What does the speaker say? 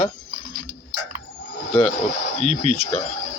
Де от і пічка.